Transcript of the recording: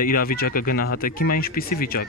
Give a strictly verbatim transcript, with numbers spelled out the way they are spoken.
Իրավիճակը գնահատեք, հիմա ինչպիսի վիճակ։